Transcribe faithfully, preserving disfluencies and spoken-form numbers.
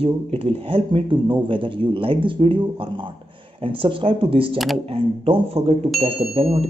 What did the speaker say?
It will help me to know whether you like this video or not. And subscribe to this channel and don't forget to press the bell notification.